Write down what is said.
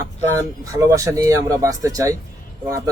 আপ্রাণ ভালোবাসা নিয়ে আমরা বাঁচতে চাই এবং আপনার।